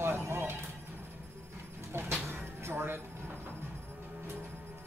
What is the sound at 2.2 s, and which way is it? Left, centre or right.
Music, right.